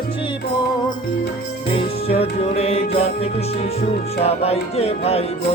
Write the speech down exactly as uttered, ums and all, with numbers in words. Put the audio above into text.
Phone. বিশ্ব জুড়ে যত শিশু সবাই যে ভাই বোন।